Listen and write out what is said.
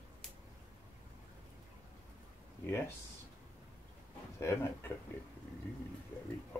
Yes. Thermocoupling. Ooh, very